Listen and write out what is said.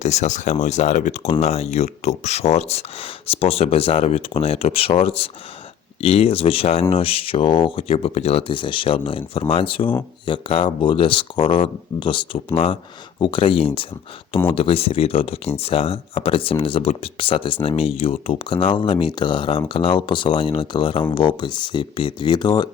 Схемою заробітку на YouTube Shorts, способи заробітку на YouTube Shorts. І, звичайно, що хотів би поділитися ще одною інформацією, яка буде скоро доступна українцям. Тому дивися відео до кінця, а перед цим не забудь підписатись на мій YouTube канал, на мій Telegram канал, посилання на Telegram в описі під відео.